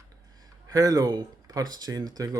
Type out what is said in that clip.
Hello, patrzcie ile tego.